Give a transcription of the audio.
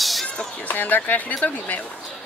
Stokjes. En daar krijg je dit ook niet mee op.